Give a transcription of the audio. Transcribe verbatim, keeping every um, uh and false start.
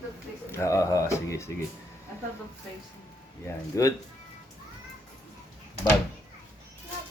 Oo, oo, sige, sige. Ito toothpaste. Yan, good. Bag.